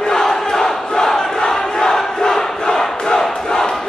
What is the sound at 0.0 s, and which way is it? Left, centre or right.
Crowd, centre.